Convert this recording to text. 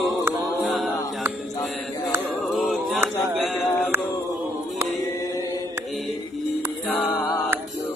না। চাঁদ গেল, চাঁদ গেল। এ কি আজ।